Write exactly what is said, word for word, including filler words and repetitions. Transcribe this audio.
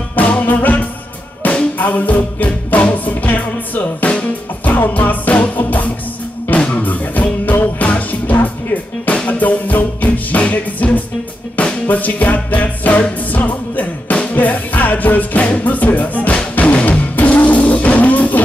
On the rocks, I was looking for some answers. I found myself a box. I don't know how she got here. I don't know if she exists, but she got that certain something that I just can't resist. Ooh, ooh,